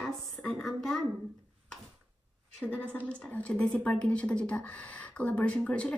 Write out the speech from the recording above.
And I'm done. সুন্দর না সানগ্লাসটা? হচ্ছে দেশি পার্কিনের সাথে যেটা কোলাবোরেশন করেছিল।